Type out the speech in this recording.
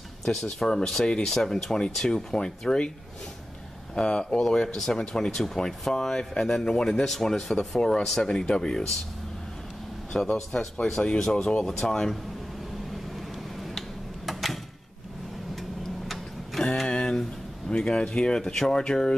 This is for a Mercedes 722.3, all the way up to 722.5, and then the one in this one is for the 4R70Ws. So those test plates, I use those all the time. And we got here the chargers.